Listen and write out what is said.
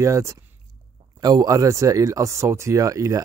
أو الرسائل الصوتية إلى.